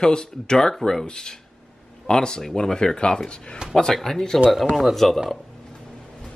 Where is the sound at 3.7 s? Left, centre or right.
Centre.